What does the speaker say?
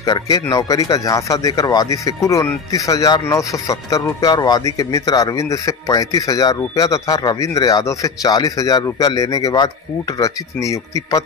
करके नौकरी का झांसा देकर वादी से कुल 29,970 रुपया और वादी के मित्र अरविंद से 35,000 रुपया तथा रविंद्र यादव से 40,000 रुपया लेने के बाद कूट रचित नियुक्ति पत्र।